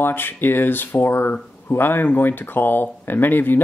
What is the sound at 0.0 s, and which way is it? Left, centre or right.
Speech, left.